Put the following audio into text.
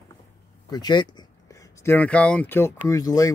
Good shape. Steering column, tilt, cruise, delay,